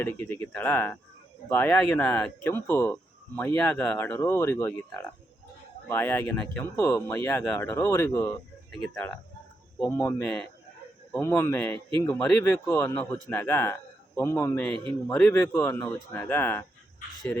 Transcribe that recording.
ಅಡಿಕೆ ಜಗಿತಾಳ, ಬಾಯಾಗಿನ ಕೆಂಪು ಮೈಯಾಗ ಅಡರೋವರೆಗೂ ಅಗಿತಾಳ. ಬಾಯಾಗಿನ ಕೆಂಪು ಮೈಯಾಗ ಅಡರೋವರೆಗೂ ಅಗಿತಾಳ. ಒಮ್ಮೊಮ್ಮೆ ಒಮ್ಮೊಮ್ಮೆ ಹಿಂಗೆ ಮರಿಬೇಕು ಅನ್ನೋ ಹುಚ್ಚಿನಾಗ, ಒಮ್ಮೊಮ್ಮೆ ಹಿಂಗೆ ಮರಿಬೇಕು ಅನ್ನೋ ಹುಚ್ಚಿನಾಗ. ಶರೀರ.